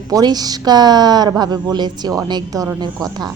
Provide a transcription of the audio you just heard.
পরিষ্কারভাবে বলেছি অনেক ধরনের কথা।